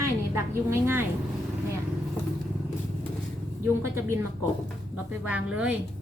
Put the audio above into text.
ายๆนี่ดักยุงง่ายๆเนี่ย ยุงก็จะบินมาเกาะเราไปวางเลย